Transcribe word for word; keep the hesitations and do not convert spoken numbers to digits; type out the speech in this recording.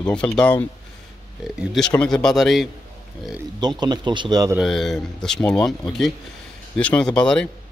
Don't fall down. Uh, you disconnect the battery. Uh, don't connect also the other, uh, the small one. Okay. Disconnect the battery.